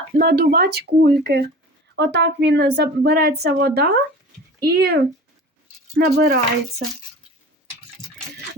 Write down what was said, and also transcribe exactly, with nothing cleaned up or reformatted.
Надувати кульки. Отак він забереться вода і набирається.